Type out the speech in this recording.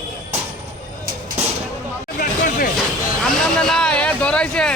আমরা না, এ ধরাইছে।